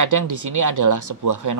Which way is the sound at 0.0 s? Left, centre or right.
Right.